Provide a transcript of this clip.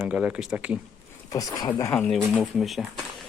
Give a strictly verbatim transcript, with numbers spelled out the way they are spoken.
Ale jakiś taki poskładany, umówmy się.